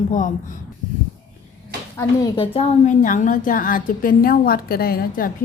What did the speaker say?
พร้อม อันนี้ก็เจ้าแม่นหยังเนาะจ้ะอาจจะเป็นแนววัดก็ได้เนาะจ้ะ